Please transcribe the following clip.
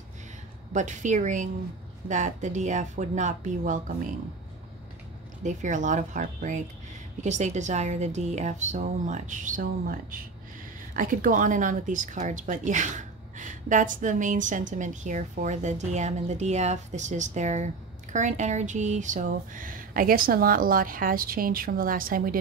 but fearing that the DF would not be welcoming. They fear a lot of heartbreak because they desire the DF so much, so much. I could go on and on with these cards, but yeah, that's the main sentiment here for the DM and the DF. This is their current energy. So I guess a lot has changed from the last time we did.